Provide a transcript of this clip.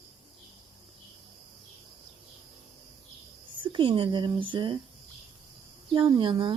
Sık iğnelerimizi yan yana.